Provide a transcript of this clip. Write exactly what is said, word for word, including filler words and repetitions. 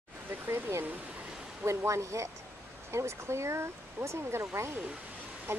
The Caribbean when one hit, and it was clear, it wasn't even gonna rain. And